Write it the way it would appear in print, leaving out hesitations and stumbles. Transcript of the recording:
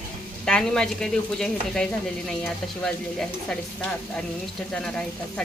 आणि माझी काही देवपूजा हे ते काही झालेली नाही. आताशी वाजलेले आहेत 7:30 आणि मिस्टर जाणार आहेत आज.